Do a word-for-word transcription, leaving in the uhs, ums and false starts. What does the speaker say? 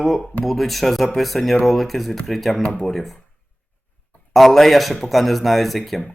Будуть ще записані ролики з відкриттям наборів. Але я ще поки не знаю, з яким.